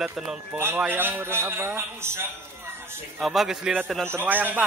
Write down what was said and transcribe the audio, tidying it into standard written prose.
Teu nonton wayang meureun Abah. Abah geus lila teu nonton wayang, Bah.